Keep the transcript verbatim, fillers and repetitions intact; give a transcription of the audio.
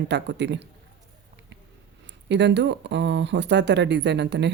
ಹಾಕೋತೀನಿ. ಇದೊಂದು ಹೊಸ ಥರ ಡಿಸೈನ್ ಅಂತಲೇ.